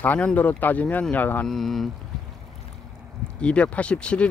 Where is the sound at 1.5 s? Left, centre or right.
Centre.